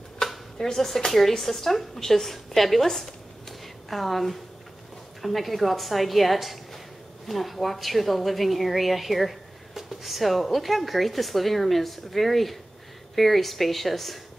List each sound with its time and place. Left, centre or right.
0.2 s dishes: centre
0.6 s a woman's voice: centre